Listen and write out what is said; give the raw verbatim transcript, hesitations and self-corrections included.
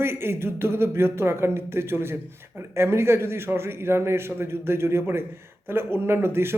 এই যুদ্ধ কিন্তু বৃহত্তর আকার নিতে চলেছে। আর আমেরিকা যদি সরাসরি ইরানের সাথে যুদ্ধে জড়িয়ে পড়ে, তাহলে অন্যান্য দেশও।